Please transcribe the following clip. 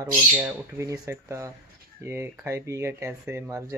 हो गया, उठ भी नहीं सकता। ये खाए पी के कैसे मर जाए।